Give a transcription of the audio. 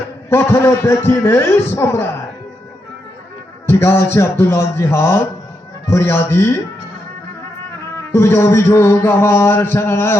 কখনো দেখি নেই সম্রাট। ঠিক আছে আব্দুল্লাহ জিহাদ ফরিয়াদি, তুমি যে অভিযোগ আমার সেনানায়ক।